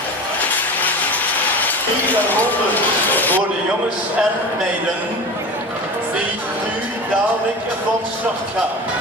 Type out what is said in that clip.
Drie rondes voor de jongens en meiden die nu dadelijk van start gaan.